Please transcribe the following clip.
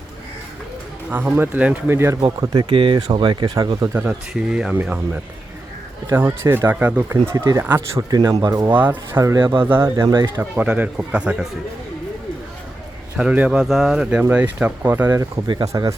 Ahmed land মিডিয়ার পক্ষ থেকে সবাইকে স্বাগত জানাচ্ছি। আমি আহমেদ। এটা হচ্ছে ঢাকা দক্ষিণ সিটির 68 নাম্বার ওয়ার্ড, সারুলিয়া বাজার, ডেমরা স্টাফ কোয়ার্টারের খুব কাছাকাছি। সারুলিয়া বাজার, ডেমরা স্টাফ কোয়ার্টারের খুবই কাছাকাছি।